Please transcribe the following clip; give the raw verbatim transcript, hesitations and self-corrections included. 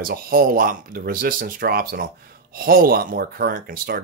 A whole lot, the resistance drops and a whole lot more current can start.